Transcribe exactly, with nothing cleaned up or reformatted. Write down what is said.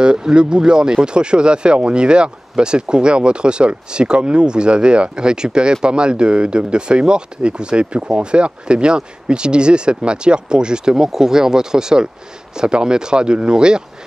le bout de leur nez. Autre chose à faire en hiver, bah, c'est de couvrir votre sol. Si comme nous, vous avez récupéré pas mal de, de, de feuilles mortes et que vous savez plus quoi en faire, eh bien, utilisez cette matière pour justement couvrir votre sol. Ça permettra de le nourrir.